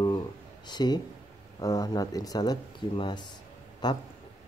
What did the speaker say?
See not installed, you must tap.